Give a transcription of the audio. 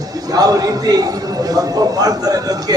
ಯಾವ ರೀತಿ ಪರ್ಫಾರ್ಮ್ ಮಾಡ್ತಾರೆ ಅನ್ನೋದಕ್ಕೆ.